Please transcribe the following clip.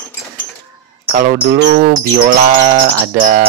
Kalau dulu biola ada.